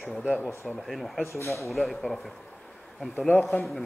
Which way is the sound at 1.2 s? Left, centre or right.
Left.